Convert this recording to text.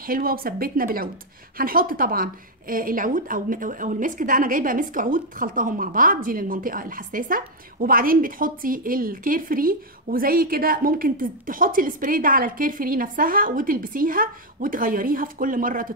حلوة وثبتنا بالعود. هنحط طبعا العود أو المسك ده، أنا جايبه مسك عود خلطهم مع بعض، دي للمنطقة الحساسة. وبعدين بتحطي الكير فري، وزي كده ممكن تحطي السبراي ده على الكير فري نفسها وتلبسيها وتغيريها في كل مرة.